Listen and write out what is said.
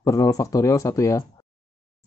Per 0 faktorial 1 ya.